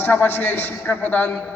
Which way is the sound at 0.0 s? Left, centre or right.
Left.